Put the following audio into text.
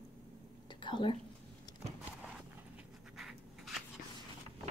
To color.